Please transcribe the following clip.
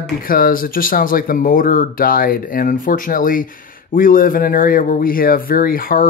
Because it just sounds like the motor died, and unfortunately we live in an area where we have very hard